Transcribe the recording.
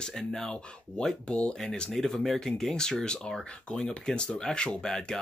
And now White Bull and his Native American gangsters are going up against the actual bad guy.